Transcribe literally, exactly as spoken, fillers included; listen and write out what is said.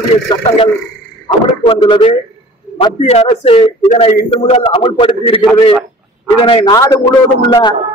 சட்டங்கள் அமலுக்கு வந்துள்ளது. மத்திய அரசு இதனை இன்று முதல் அமல்படுத்தி இருக்கிறது. இதனை நாடு முழுவதும் உள்ள